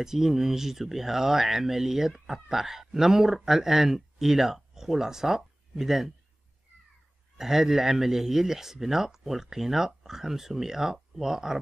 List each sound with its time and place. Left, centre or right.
0.0 s speech: centre
7.3 s speech: centre